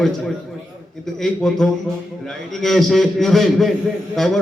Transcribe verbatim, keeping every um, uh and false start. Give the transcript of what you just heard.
করেছে, কিন্তু এই প্রথম রাইডিং এ এসে ইভেন্ট। তাও।